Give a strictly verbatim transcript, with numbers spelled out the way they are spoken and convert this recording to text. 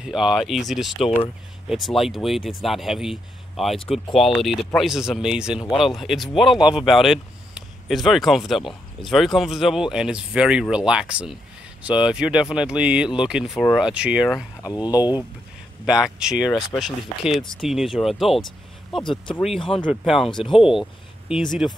Uh, easy to store. It's lightweight. It's not heavy. Uh, it's good quality. The price is amazing. What I, it's what I love about it. It's very comfortable. It's very comfortable and it's very relaxing. So if you're definitely looking for a chair, a low back chair, especially for kids, teenagers, or adults, up to three hundred pounds at whole, easy to